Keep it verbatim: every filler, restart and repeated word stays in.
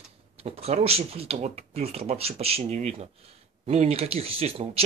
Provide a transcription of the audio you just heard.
Вот хороший фильтр, вот люстр вообще почти не видно. Ну и никаких, естественно,